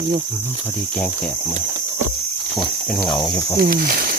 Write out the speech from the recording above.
อยู่ พอดีแกงแสบมือ โอ้ย เป็นเหงาอยู่พุ่น